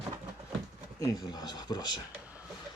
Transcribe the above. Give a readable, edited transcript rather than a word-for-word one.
I wylazła, proszę.